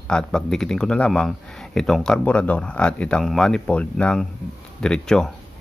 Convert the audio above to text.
At pagdikitin ko na lamang itong karburador at itang manifold ng diretso.